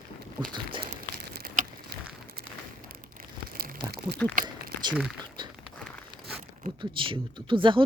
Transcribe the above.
Отут. Так, отут чи отут. Отут чи отут. Тут.